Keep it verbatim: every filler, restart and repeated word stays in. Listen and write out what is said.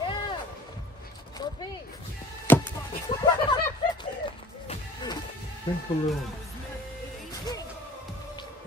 Yeah. Go pink. Pink balloon.